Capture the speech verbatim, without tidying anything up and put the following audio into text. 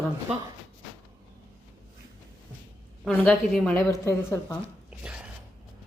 ಅಂತ ಒಣಗಾಕಿದ್ದೀವಿ. ಮಳೆ ಬರ್ತಾಯಿದೆ ಸ್ವಲ್ಪ.